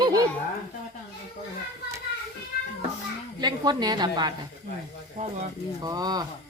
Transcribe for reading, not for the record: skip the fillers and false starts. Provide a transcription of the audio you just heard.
เล่งพ้นแน่ละบาทอ่ะ พอ